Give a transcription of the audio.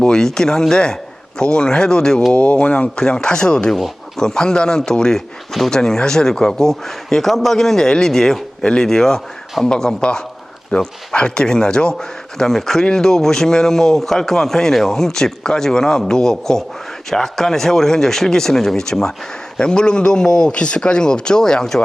뭐 있긴 한데 복원을 해도 되고 그냥 타셔도 되고, 그 판단은 또 우리 구독자님이 하셔야 될 것 같고, 이 깜빡이는 이제 LED예요. LED가 깜빡깜빡 밝게 빛나죠. 그 다음에 그릴도 보시면은 뭐 깔끔한 편이네요. 흠집 까지거나 녹없고 약간의 세월의 흔적 실기스는 좀 있지만, 엠블럼도 뭐 기스 까진 거 없죠. 양쪽.